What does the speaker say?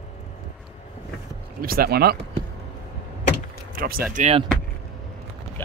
Lifts that one up, drops that down.